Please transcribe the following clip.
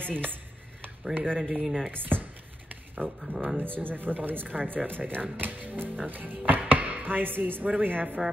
Pisces, we're gonna go ahead and do you next. Oh, hold on. As soon as I flip all these cards, they're upside down. Okay. Pisces, what do we have for our